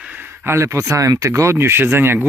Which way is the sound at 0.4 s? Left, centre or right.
Right.